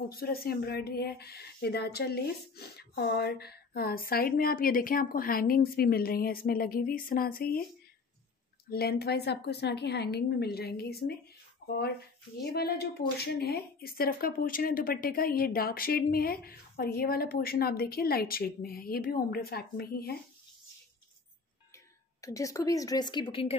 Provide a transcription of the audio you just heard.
खूबसूरत सी एम्ब्रॉयडरी है with Aanchal less. और साइड में आप ये देखें आपको हैंगिंग्स भी मिल रही हैं इसमें लगी हुई इस तरह से, ये लेंथ वाइज आपको इस तरह की हैंगिंग भी मिल जाएंगी इसमें। और ये वाला जो पोर्शन है, इस तरफ का पोर्शन है दुपट्टे का, ये डार्क शेड में है और ये वाला पोर्शन आप देखिए लाइट शेड में है, ये भी ओम्ब्रे इफेक्ट में ही है। तो जिसको भी इस ड्रेस की बुकिंग।